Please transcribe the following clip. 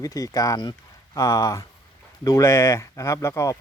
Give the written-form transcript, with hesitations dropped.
วิธีการ ดูแลนะครับ แล้วก็